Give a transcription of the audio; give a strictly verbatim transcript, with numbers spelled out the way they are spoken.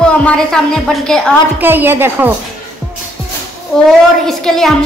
हमारे सामने बन के आ चुके हैं, ये देखो। और इसके लिए हम।